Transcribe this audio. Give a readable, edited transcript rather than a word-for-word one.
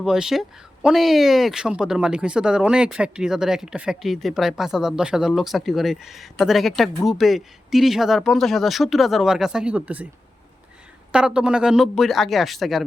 বয়সে অনেক সম্পদের মালিক হয়েছে। তাদের অনেক ফ্যাক্টরি, তাদের এক একটা ফ্যাক্টরিতে প্রায় 5,000 10,000 লোক চাকরি করে। তাদের এক একটা গ্রুপে 30,000 50,000 70,000 ওয়ার্কার চাকরি করতেছে। তারা তো মনে করেন 90-এর আগে আসছে।